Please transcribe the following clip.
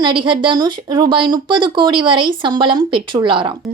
நடிகர் தனுஷ் ரூபாய் 30 கோடி வரை சம்பளம் பெற்றுள்ளாராம்.